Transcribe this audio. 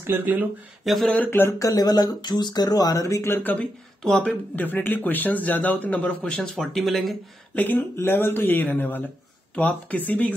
Clerk ले लो, या फिर अगर क्लर्क का लेवल चूज कर रहे हो आरआरबी क्लर्क का भी, तो वहां पे डेफिनेटली क्वेश्चंस ज्यादा होते हैं, number of questions 40 मिलेंगे, लेकिन लेवल तो यही रहने वाला है। तो आप किसी भी